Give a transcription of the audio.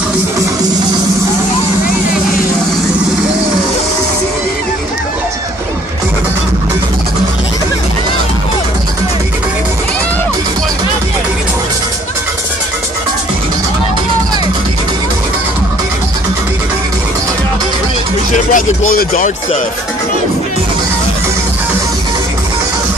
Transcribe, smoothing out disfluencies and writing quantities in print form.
We should have brought the glow-in-the-dark stuff.